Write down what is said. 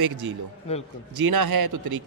एक जी लो। बिल्कुल। जीना है तो तरीके।